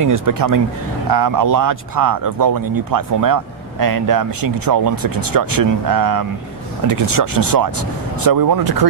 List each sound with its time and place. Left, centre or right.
0.0 s speech: right